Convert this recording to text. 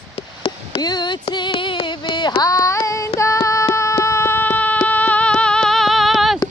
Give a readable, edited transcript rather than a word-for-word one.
Beauty behind us.